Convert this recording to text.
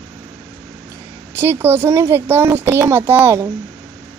Chicos, un infectado nos quería matar.